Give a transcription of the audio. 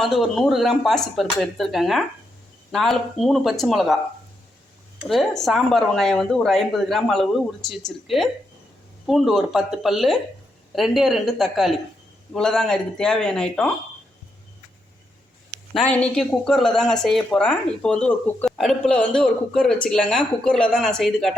வந்து ஒரு 100 கிராம் பாசிப்பருப்பு எடுத்துருக்கேங்க. 3 பச்சை மிளகா, ஒரு சாம்பார் வெங்காயம் வந்து ஒரு 50 கிராம் அளவு உரித்து வச்சுருக்கு. பூண்டு ஒரு 10 பல், ரெண்டே ரெண்டு தக்காளி. இவ்வளோதாங்க இதுக்கு தேவையான ஐட்டம். நான் இன்றைக்கி குக்கரில் தாங்க செய்ய போகிறேன். இப்போ வந்து ஒரு குக்கர் அடுப்பில் வந்து ஒரு குக்கர் வச்சுக்கலாங்க. குக்கரில் தான் நான் செய்து காட்டுறேன்.